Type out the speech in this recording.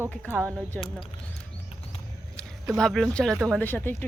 ওকে খাওয়ানোর জন্য। তো ভাবলাম চলো তোমাদের সাথে একটু।